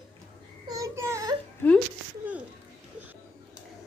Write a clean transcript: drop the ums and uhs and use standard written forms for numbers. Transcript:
হুম।